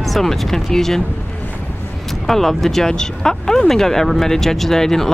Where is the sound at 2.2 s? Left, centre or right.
Centre.